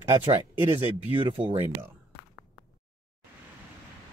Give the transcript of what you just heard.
That's right. It is a beautiful rainbow.